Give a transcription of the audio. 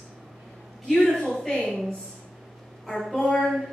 Beautiful things are born.